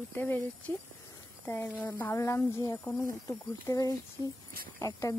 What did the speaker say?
ঘুরতে বেরোচ্ছি, তাই ভাবলাম যে এখন একটু ঘুরতে বেরোচ্ছি, একটা।